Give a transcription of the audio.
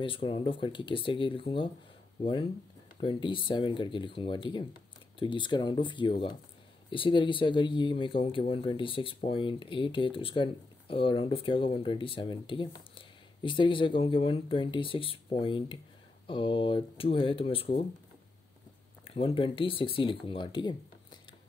मैं इसको round of करके किस तरीके से लिखूँगा, 127 करके लिखूँगा, ठीक है। तो इसका राउंड ऑफ ये होगा। इसी तरीके से अगर ये मैं कहूँ कि 126.8 है तो इसका राउंड ऑफ क्या होगा, 127, ठीक है। इस तरीके से कहूँ कि 126.2 है तो मैं इसको 126 ही लिखूँगा, ठीक है।